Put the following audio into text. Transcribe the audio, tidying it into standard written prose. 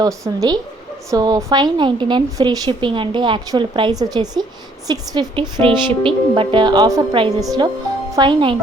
వస్తుంది. So 599 free shipping అండి. Actual price వచ్చేసి 650 free shipping, but offer ప్రైజెస్లో 590.